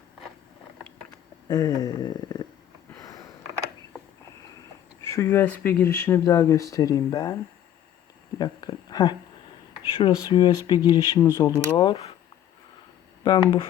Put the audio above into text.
Şu USB girişini bir daha göstereyim ben. Bir dakika. Heh. Şurası USB girişimiz oluyor. Ben bu